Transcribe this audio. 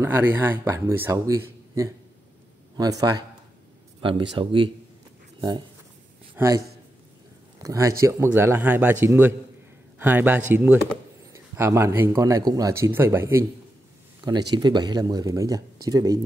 Ari 2 bản 16 GB nhé. Wi-Fi bản 16 GB. Đấy. 2 triệu, mức giá là 2390. 2390. Màn hình con này cũng là 9,7 inch. Con này 9,7 hay là 10, mấy nhỉ? 9,7 inch.